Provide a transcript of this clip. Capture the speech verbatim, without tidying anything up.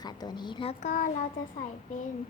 ค่ะตัวนี้แล้วก็เราจะใส่เป็น